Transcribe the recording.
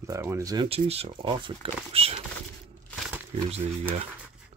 That one is empty, so off it goes. Here's the